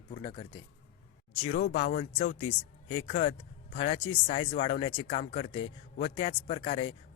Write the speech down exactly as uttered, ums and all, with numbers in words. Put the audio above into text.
पूर्ण करते. झिरो बावन्न चौतीस हे खत फळाची साईज वाढवण्याचे काम करते व त्याच प्रकारे.